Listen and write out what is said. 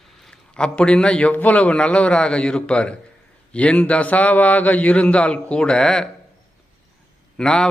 அப்படின்னா எவ்வளவு நல்லவராக இருப்பார். என் தசாவாக இருந்தால் கூட நான்